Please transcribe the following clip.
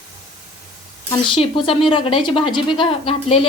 आणि शेपूचा मी रगड्याची भाजी बी घातलेली.